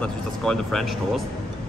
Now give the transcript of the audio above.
Natürlich das goldene French Toast.